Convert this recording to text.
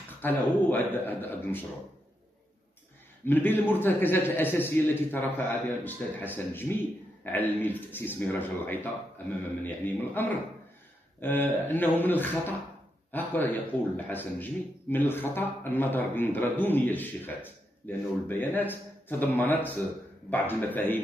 حقق له هذا المشروع. من بين المرتكزات الأساسية التي ترافع بها الأستاذ حسن نجمي على الملف تأسيس مهرجان العيطة أمام من يعني من الأمر، أنه من الخطأ، هكذا يقول حسن نجمي، من الخطأ النظر بنظرة دونية للشيخات، لأنه البيانات تضمنت بعض المفاهيم.